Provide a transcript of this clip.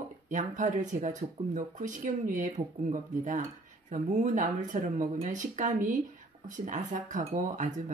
양파를 제가 조금 넣고 식용유에 볶은 겁니다. 그래서 무나물처럼 먹으면 식감이 훨씬 아삭하고 아주